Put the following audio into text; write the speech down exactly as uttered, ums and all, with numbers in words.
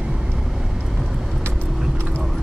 (no speech)